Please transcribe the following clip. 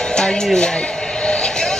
How you like?